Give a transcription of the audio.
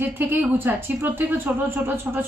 থেকেই গুছাচ্ছি, প্রত্যেকটা ছোট ছোট ছোট।